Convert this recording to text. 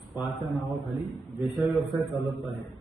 स्पाच्या नावाखाली वेश्या व्यवसाय चालत आहे.